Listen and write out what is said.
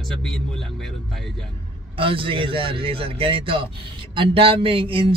Sabihin mo lang, meron tayo dyan. Oh, sige sir, sige sir. Ganito. Ang daming.